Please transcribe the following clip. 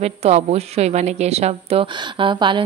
তো অবশ্যই, মানে কেশব তো পালন।